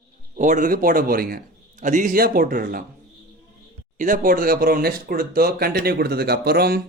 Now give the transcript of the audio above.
ஆர்டருக்கு போட போகிறீங்க. அது ஈஸியாக போட்டுடலாம். இதை போட்டதுக்கப்புறம் நெக்ஸ்ட் கொடுத்தோ கண்டினியூ கொடுத்ததுக்கப்புறம்.